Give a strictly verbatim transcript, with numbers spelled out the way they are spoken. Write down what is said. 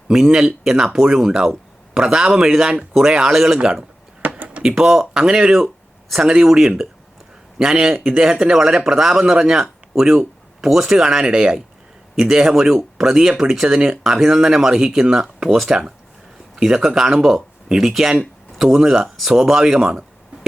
മിന്നൽ എന്നപ്പോഴും ഉണ്ടാവും. പ്രതാപം എഴുതാൻ കുറേ ആളുകളും കാണും. ഇപ്പോൾ അങ്ങനെ ഒരു സംഗതി കൂടിയുണ്ട്. ഞാൻ ഇദ്ദേഹത്തിന്റെ വളരെ പ്രതാപം നിറഞ്ഞ ഒരു പോസ്റ്റ് കാണാനിടയായി. ഇദ്ദേഹം ഒരു പ്രതിയെ പിടിച്ചതിന് അഭിനന്ദനമർഹിക്കുന്ന പോസ്റ്റാണ്. ഇതൊക്കെ കാണുമ്പോൾ ഇടിക്കാൻ തോന്നുക സ്വാഭാവികമാണ്.